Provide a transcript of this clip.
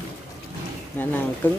Nó ăn cứng.